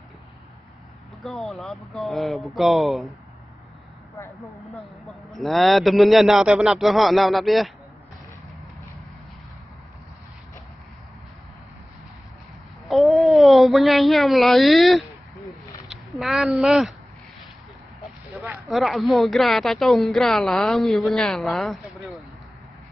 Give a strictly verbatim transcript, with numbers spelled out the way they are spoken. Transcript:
Bơgô lah, bơgô. Ơ, bơgô. Anai, tơm anŭn yơh, nao tơ pơ anăp tơ hŏ, nao pơ anăp yơh. Ô, bơngai hiam lơi. Anŭn nă. Ră hmâo gra, ta čông gra lah, mi bơngai lah.